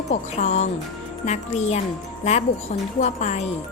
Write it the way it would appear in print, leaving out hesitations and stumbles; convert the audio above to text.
ปกครอง นักเรียน และบุคคลทั่วไป